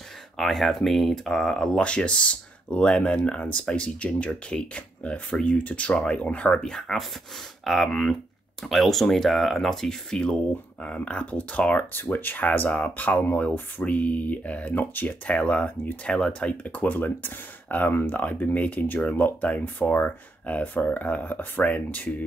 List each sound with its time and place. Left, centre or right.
0.4 s speech: centre; by 22.1 s left